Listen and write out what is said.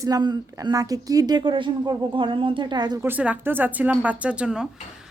নাকি কি ডেকোরেশন করব, ঘরের মধ্যে একটা আয়াতুল কুরসি রাখতেও চাচ্ছিলাম বাচ্চার জন্য।